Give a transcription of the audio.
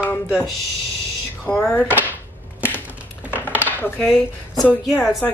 The shh card. Okay, so yeah, it's like